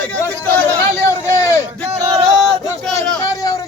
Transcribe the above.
ಮುರಾಲಿ ಅವ್ರಿಗೆ, ಧಿಕ್ಕಾರ. ಅಧಿಕಾರಿ ಅವ್ರಿಗೆ.